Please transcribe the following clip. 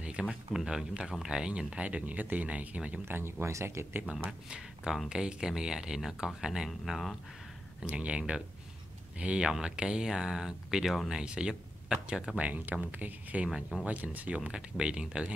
Thì cái mắt bình thường chúng ta không thể nhìn thấy được những cái tia này khi mà chúng ta quan sát trực tiếp bằng mắt. Còn cái camera thì nó có khả năng nó nhận dạng được. Hy vọng là cái video này sẽ giúp ích cho các bạn trong cái khi mà trong quá trình sử dụng các thiết bị điện tử.